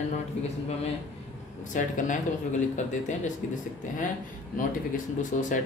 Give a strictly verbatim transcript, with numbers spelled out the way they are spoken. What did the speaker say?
Notification पर हमें set करना है तो उस पर क्लिक कर देते हैं। जैसे कि देख सकते हैं notification to show set.